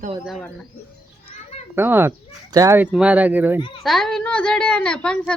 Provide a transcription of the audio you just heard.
જવાના. હા, ચાવી તો મારા આગળ હોય ને. સાવી નો જડે ને પંચર.